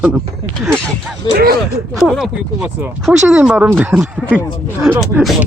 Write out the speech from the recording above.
네, 좀 덜 아프게 뽑았어. 후신인 발음 되는데. 덜 아프게 뽑았어.